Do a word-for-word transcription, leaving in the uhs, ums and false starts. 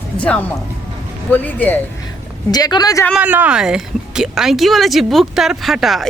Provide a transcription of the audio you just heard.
জামা বলি দেয়। যে কোনো জামা নয়, আমি কি বলেছি, বুক তার ফাটা।